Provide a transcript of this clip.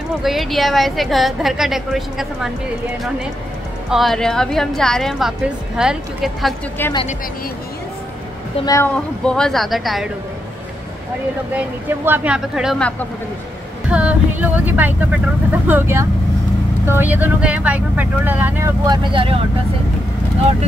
हो गई है DIY से, घर का डेकोरेशन का सामान भी ले लिया इन्होंने। और अभी हम जा रहे हैं वापस घर क्योंकि थक चुके हैं। मैंने पहनी है हील्स तो मैं बहुत ज़्यादा टायर्ड हो गई। और ये लोग गए नीचे। वो आप यहाँ पे खड़े हो, मैं आपका फोटो खींचती हूँ। इन लोगों की बाइक का पेट्रोल ख़त्म हो गया तो ये दोनों गए हैं बाइक में पेट्रोल डलाने और वो मैं जा रहे हैं ऑटो से। तो ऑटो।